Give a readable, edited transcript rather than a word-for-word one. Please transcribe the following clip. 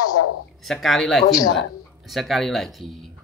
Sekali lagi, Mbak, sekali lagi.